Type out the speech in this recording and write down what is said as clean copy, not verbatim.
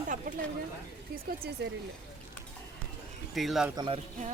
తప్పట్లేదుగా, తీసుకొచ్చేసారు వీళ్ళు. టీలు తాగుతున్నారు.